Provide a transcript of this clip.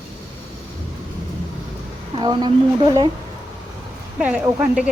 আর ওনার mood হলে ওখান থেকে।